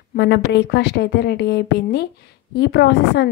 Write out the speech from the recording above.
మన బ్రేక్ఫాస్ట్ అయితే రెడీ అయిపోయింది. ఈ ప్రాసెస్.